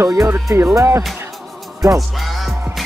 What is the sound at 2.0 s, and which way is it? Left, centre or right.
Music, centre.